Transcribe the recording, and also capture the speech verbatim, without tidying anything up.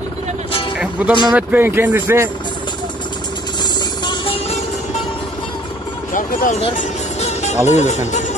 Bu da Mehmet Bey'in kendisi. Şarkı da aldır. Alıyor zaten.